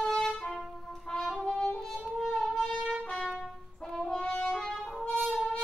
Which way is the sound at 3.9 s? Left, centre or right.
Centre.